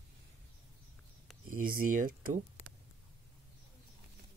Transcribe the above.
Easier to.